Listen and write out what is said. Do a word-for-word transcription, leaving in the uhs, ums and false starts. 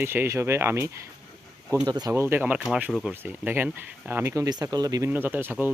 সেই হিসেবে আমি কোন জাতের ছাগল দিয়ে আমার খামার শুরু করছি। দেখেন, আমি কিন্তু ইচ্ছা করলে বিভিন্ন জাতের ছাগল।